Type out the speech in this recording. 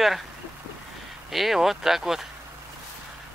И вот так вот.